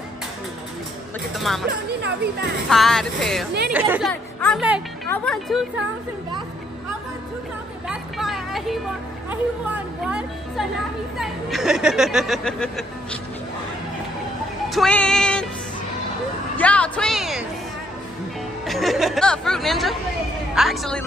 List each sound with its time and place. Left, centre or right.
1.3 s speech: centre
2.0 s speech: right
2.7 s speech: centre
7.9 s vehicle: centre
10.0 s speech: centre
14.7 s music: centre
16.5 s speech: centre
18.7 s speech: centre